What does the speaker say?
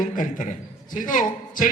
ಅಂತ ಕರೀತಾರೆ. ಸೊ ಇದು.